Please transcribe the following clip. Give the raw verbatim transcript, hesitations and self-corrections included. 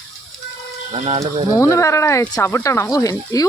മൂന്ന് പേരുടെ ചവിട്ടണം. ഓ, അയ്യോ.